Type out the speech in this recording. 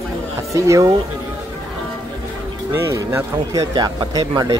ผัดซีอิ๊ว นี่นักท่องเที่ยวจากประเทศมาเล